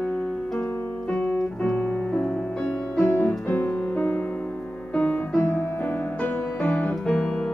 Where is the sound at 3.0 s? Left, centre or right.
Left.